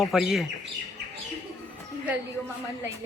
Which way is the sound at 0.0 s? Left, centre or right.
Centre.